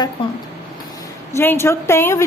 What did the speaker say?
Conta. Gente, eu tenho